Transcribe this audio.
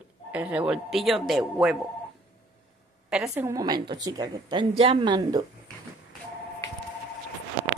El revoltillo de huevo. Espérense un momento, chicas, que están llamando.